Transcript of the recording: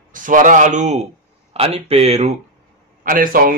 స్వరాలు అని పేరు అనే సాంగ్.